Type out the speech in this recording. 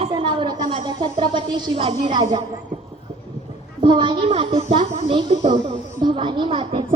सिंहासनावर होता माझा छत्रपती शिवाजी राजा. भवानी मातेचा लेक तो, भवानी मातेचा.